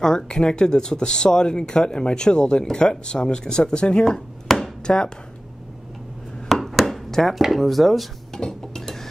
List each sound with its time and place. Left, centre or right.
0.0 s speech: centre
4.5 s a sound: centre
4.8 s speech: centre
6.5 s chopping: centre
7.4 s speech: centre
8.4 s cutlery: centre